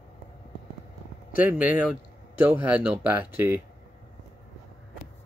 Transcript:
They may don't have no battery.